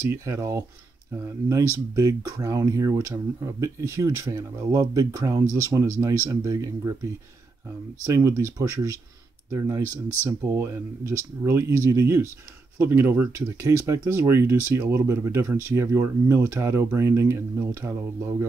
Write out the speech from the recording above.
See at all. Nice big crown here, which I'm a huge fan of. I love big crowns. This one is nice and big and grippy. Same with these pushers. They're nice and simple and just really easy to use. Flipping it over to the case back, this is where you do see a little bit of a difference. You have your Militado branding and Militado logo.